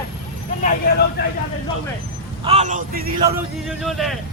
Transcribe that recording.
တနိုင်ငံလုံးတိုက်တာနဲ့လုပ်မယ်အားလုံးစီစီလုံးလုံးညီညွတ်ညွတ်နဲ့။